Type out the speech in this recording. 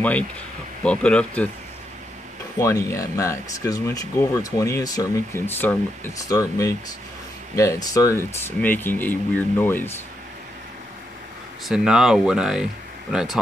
Mic, bump it up to 20 at max, because once you go over 20, it starts making a weird noise. So now when I talk.